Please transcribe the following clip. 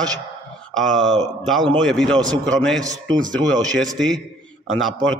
A dal moje video súkromné tu z 2. 6. Na portál.